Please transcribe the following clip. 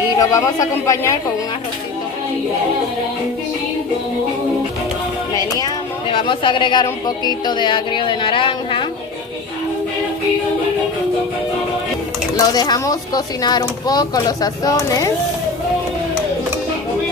Y lo vamos a acompañar con un arrocito. Meneamos. Le vamos a agregar un poquito de agrio de naranja. Lo dejamos cocinar un poco los sazones.